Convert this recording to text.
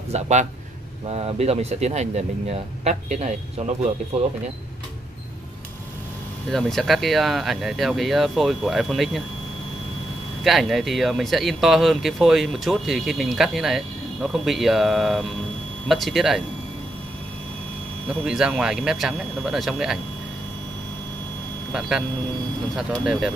Dạ quang. Và bây giờ mình sẽ tiến hành để mình cắt cái này cho nó vừa cái phôi ốp này nhé. Bây giờ mình sẽ cắt cái ảnh này theo cái phôi của iPhone X nhé. Cái ảnh này thì mình sẽ in to hơn cái phôi một chút, thì khi mình cắt như này ấy, nó không bị mất chi tiết ảnh, nó không bị ra ngoài cái mép trắng ấy, nó vẫn ở trong cái ảnh. Các bạn căn làm sao cho nó đều đẹp.